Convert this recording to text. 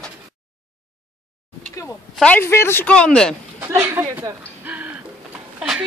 Kom op. 45 seconden. 43.